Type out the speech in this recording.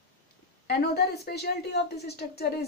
Another specialty of this structure is